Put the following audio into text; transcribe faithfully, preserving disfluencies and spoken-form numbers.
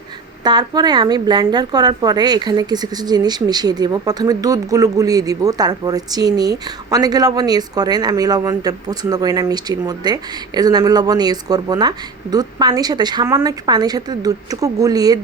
তারপরে আমি ব্লেন্ডার করার পরে এখানে কিছু কিছু জিনিস মিশিয়ে দিব। প্রথমে দুধগুলো গুলিয়ে দিব, তারপরে চিনি। অনেকে লবণ ইউজ করেন, আমি লবণটা পছন্দ করি না মিষ্টির মধ্যে, এজন্য আমি লবণ ইউজ করব না। দুধ পানির সাথে, সামান্য একটু পানির সাথে দুধটুকু গুলিয়ে।